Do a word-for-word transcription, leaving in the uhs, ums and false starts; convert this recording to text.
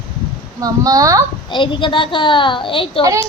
মাম্মা, এইদিকে দেখা, এই তো।